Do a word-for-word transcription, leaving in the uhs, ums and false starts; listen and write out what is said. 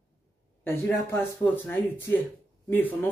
Nigeria passport na you tear me for no.